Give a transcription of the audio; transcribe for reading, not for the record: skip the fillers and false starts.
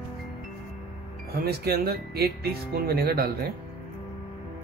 हम इसके अंदर 1 टीस्पून विनेगर डाल रहे हैं।